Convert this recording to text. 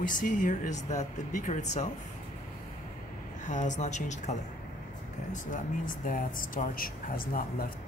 We see here is that the beaker itself has not changed color. Okay, so that means that starch has not left.